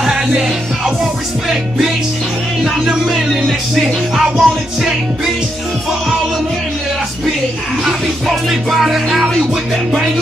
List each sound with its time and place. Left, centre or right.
0.0 s music: centre
2.6 s music: centre
7.8 s music: centre